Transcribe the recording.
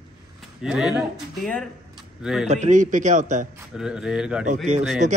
ये रेल है? Dear rail. पटरी पे क्या होता है? रेलगाड़ी। ओके, उसको क्या?